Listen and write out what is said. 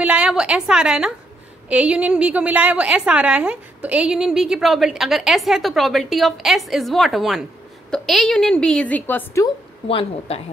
मिलाया वो एस आ रहा है ना, A union B को मिलाया वो एस आ रहा है, तो A union B की प्रोबेबिलिटी अगर एस है तो probability of S is what, 1। तो A union B is equal to 1 होता है।